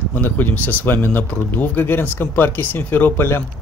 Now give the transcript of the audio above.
Мы находимся с вами на пруду в Гагаринском парке Симферополя.